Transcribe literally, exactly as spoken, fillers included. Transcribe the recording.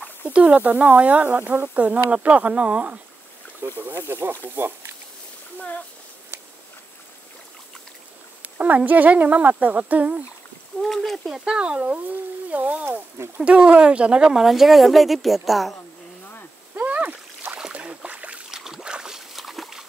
Cái tu là tao nói á, là thôi lúc cờ nó là lo nó. Mà chia sẻ nữa mà mặt tờ có tương. Ôm lấy bịa tao rồi. Tôi cho nó có mà làm cái giống lấy tiếng bịa tao.